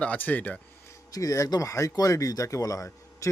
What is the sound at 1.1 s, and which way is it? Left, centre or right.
Speech, left.